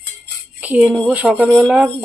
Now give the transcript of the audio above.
খেয়ে নেবো। সকালবেলা।